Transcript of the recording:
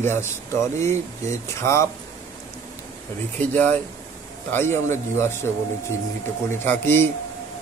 স্তরে যে ছাপ রেখে যায় তাই আমরা জীবাশ্ম বলে চিহ্নিত করে থাকি।